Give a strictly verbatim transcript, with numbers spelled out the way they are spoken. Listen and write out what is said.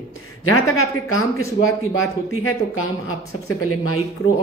जहां तक आपके काम की शुरुआत की बात होती है तो काम आप सबसे पहले माइक्रो।